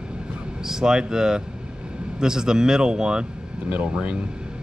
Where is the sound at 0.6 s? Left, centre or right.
Centre.